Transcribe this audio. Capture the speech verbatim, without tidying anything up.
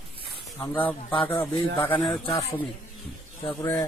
আমরা বাগান এই বাগানের চা শ্রমিক, তারপরে।